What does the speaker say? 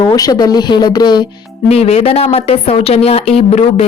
ರೋಷದಲ್ಲಿ ಹೇಳಿದ್ರೆ, ನಿವೇದನ ಮತ್ತೆ ಸೌಜನ್ಯ ಇಬ್ರು.